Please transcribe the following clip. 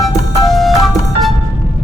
(no speech)